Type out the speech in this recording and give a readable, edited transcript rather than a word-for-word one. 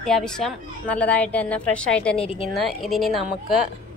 അത്യാവശ്യം നല്ലതായിട്ട് തന്നെ ഫ്രഷായിട്ട് തന്നെ ഇരിക്കുന്ന. ഇതിനി നമുക്ക്